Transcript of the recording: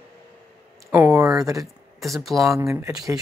Or that it doesn't belong in education.